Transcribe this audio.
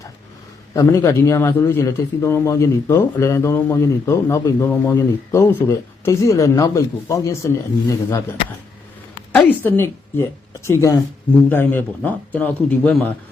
ဒါမနစ်ကဒီနေရာမှာဆိုလို့ရှိရင်လည်းထိပ်စီး3လုံးပေါင်းခြင်းဒီ3အလယ်တန်း3လုံးပေါင်းခြင်းဒီ3နောက်ပိတ်3လုံးပေါင်းခြင်းဒီ3ဆိုတဲ့ထိပ်စီးအလယ်နောက်ပိတ်ကိုပေါင်းခြင်းစနစ်အညီနဲ့ကစားပြထားတယ်။အဲ့ဒီစနစ်ရဲ့အခြေခံမူတိုင်းပဲပေါ့နော်။ကျွန်တော်အခုဒီပွဲမှာ